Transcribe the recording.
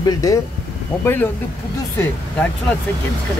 Build mobile வந்து புதுசு, ஆக்சுவலாக செகண்ட்ஸ் கிடையாது.